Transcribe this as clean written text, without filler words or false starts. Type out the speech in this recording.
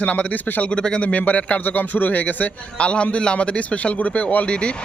আমাদের স্পেশাল গ্রুপে কিন্তু মেম্বার অ্যাড কার্যক্রম শুরু হয়ে গেছে। আলহামদুলিল্লাহ আমাদের স্পেশাল গ্রুপে অলরেডি।